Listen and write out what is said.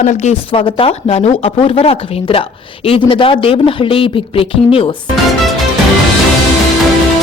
ಚಾನೆಲ್ಗೆ ಸ್ವಾಗತ. ನಾನು ಅಪೂರ್ವ ರಾಘವೇಂದ್ರ. ಈ ದಿನದ ದೇವನಹಳ್ಳಿ big breaking news.